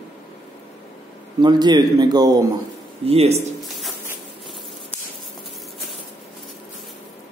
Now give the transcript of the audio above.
0,9 мегаома. Есть.